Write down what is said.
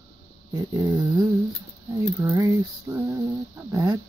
It is a bracelet. Not bad.